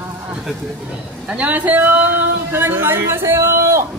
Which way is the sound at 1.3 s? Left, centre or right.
Centre.